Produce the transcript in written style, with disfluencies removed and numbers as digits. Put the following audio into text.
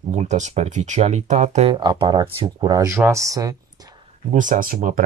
Multă superficialitate, apar acțiuni curajoase, nu se asumă prea